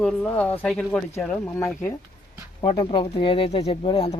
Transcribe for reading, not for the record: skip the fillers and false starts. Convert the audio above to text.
స్కూల్లో సైకిల్ కూడా ఇచ్చారు మా అమ్మాయికి. కూటమి ప్రభుత్వం ఏదైతే చెప్పారో ఎంత.